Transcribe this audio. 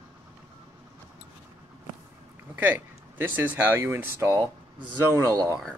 Okay, this is how you install ZoneAlarm.